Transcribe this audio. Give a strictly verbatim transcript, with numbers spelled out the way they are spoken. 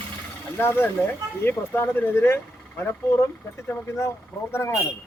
അല്ലാതെ തന്നെ ഈ പ്രസ്ഥാനത്തിനെതിരെ മനഃപൂർവ്വം കെട്ടിച്ചമയ്ക്കുന്ന പ്രവർത്തനങ്ങളാണിത്.